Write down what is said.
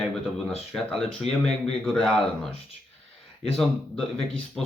Jakby to był nasz świat, ale czujemy jakby jego realność. Jest on w jakiś sposób.